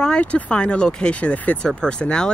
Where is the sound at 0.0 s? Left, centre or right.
Centre.